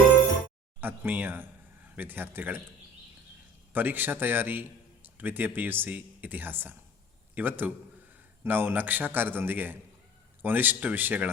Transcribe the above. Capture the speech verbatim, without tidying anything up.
ಆತ್ಮೀಯ ವಿದ್ಯಾರ್ಥಿಗಳೇ, ಪರೀಕ್ಷಾ ತಯಾರಿ ದ್ವಿತೀಯ P U C ಇತಿಹಾಸ. ಇವತ್ತು ನಾವು ನಕ್ಷಾ ಕಾರ್ಯದೊಂದಿಗೆ ಒಂದಿಷ್ಟು ವಿಷಯಗಳನ್ನು.